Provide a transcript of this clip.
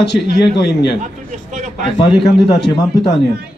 I jego, i mnie. Panie kandydacie, mam pytanie.